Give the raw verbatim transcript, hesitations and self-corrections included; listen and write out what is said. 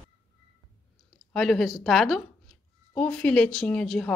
Olha o resultado. O filetinho de